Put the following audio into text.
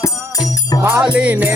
పాలి.